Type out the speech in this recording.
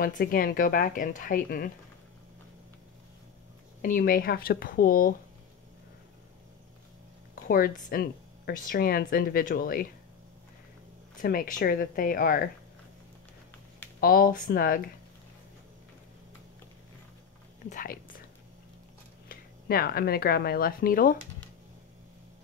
Once again, go back and tighten. And you may have to pull cords and or strands individually to make sure that they are all snug and tight. Now I'm going to grab my left needle.